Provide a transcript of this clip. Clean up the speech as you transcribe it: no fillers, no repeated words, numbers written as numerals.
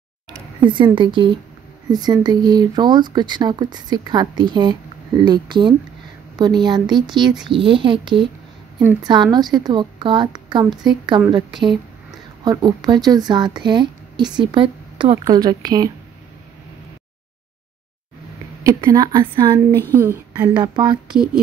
ज़िंदगी ज़िंदगी रोज़ कुछ ना कुछ सिखाती है, लेकिन बुनियादी चीज़ ये है कि इंसानों से तवक्कुआत कम से कम रखें और ऊपर जो ज़ात है इसी पर तवक्कुल रखें। इतना आसान नहीं अल्लाह पाक की।